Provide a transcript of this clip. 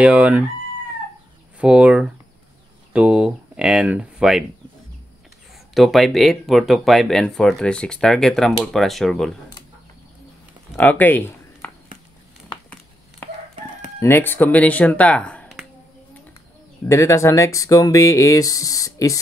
Yon 4, 2, and 5. 258, 425, and 436. Target rumble para sure ball. Okay. Next combination ta. Dirita sa next combi is